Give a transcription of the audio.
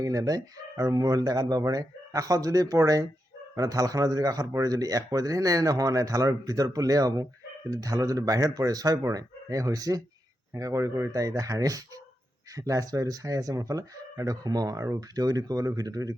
নেদায় আৰু মোৰ হ'লে কাটিব পাৰে। কাষত যদি পৰে, মানে ঢালখনৰ যদি কাষত পৰে, যদি এক পৰে, যদি নাই নাই হোৱা নাই, ঢালৰ ভিতৰত পৰিলেহে হ'ব। যদি ঢালৰ যদি বাহিৰত পৰে, ছয় পৰে, এই হৈছে। সেনেকৈ কৰি কৰি তাই এতিয়া হাৰিল। লাষ্ট এইটো চাই আছে মোৰ ফালে আৰু ঘুমাওঁ আৰু ভিডিঅ' এডিট কৰিবলৈ ভিডিঅ'টো এডিট।